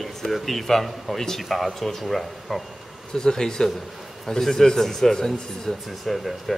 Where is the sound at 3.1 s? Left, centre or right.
Left.